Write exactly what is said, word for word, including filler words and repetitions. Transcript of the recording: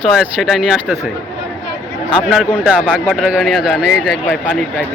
Choice সেটাই নিয়ে আসতেছে। আপনার কোনটা বাঘ বাটার নিয়ে যান। এই যে এক ভাই পানির পাইপ।